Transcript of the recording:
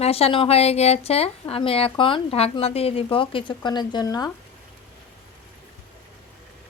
মেশানো হয়ে গিয়েছে। আমি এখন ঢাকনা দিয়ে দিব কিছুক্ষণের জন্য।